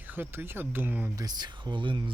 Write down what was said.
Їхати, я думаю, десь хвилин.